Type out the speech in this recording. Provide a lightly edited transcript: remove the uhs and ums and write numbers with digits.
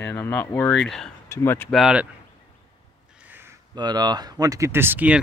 And I'm not worried too much about it. But I want to get this skin